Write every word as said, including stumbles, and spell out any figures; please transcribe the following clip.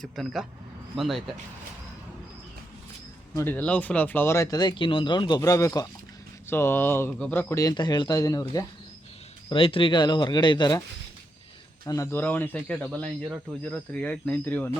ತನಕ ಬಂದೈತೆ ನೋಡಿ. ಇದೆಲ್ಲವೂ ಫುಲ್ ಫ್ಲವರ್ ಆಯ್ತದೆ. ಇನ್ನೊಂದು ರೌಂಡ್ ಗೊಬ್ಬರ ಬೇಕು. ಸೊ ಗೊಬ್ಬರ ಕೊಡಿ ಅಂತ ಹೇಳ್ತಾ ಇದ್ದೀನಿ ಅವ್ರಿಗೆ. ರೈತರೀಗ ಎಲ್ಲ ಹೊರಗಡೆ ಇದ್ದಾರೆ. ನನ್ನ ದೂರವಾಣಿ ಸಂಖ್ಯೆ double nine zero two zero three eight nine three one.